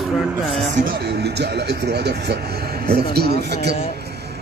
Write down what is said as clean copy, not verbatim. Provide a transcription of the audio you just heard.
السيناريو اللي جاء على اثره هدف رفضوه الحكم.